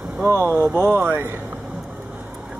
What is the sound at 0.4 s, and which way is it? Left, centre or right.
Speech, right.